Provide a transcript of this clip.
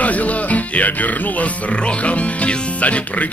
И обернула роком, и сзади прыгнула.